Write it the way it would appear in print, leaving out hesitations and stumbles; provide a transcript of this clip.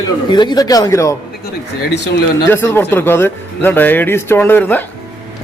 ഇതൊക്കെ ആണെങ്കിലോ? ഇതൊക്കെ റിങ്സ് എഡിഷനിൽ വരുന്ന. ജസ്റ്റ് ഇത് പുറത്തെടുക്കും. അത് ഇതുണ്ടോ, AD സ്റ്റോണിൽ വരുന്ന.